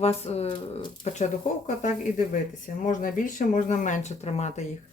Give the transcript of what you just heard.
У вас пече духовка, так і дивитися. Можна більше, можна менше тримати їх.